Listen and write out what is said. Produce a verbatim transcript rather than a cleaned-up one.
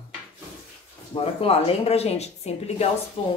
Bora colar. Lembra, gente, de sempre ligar os pontos.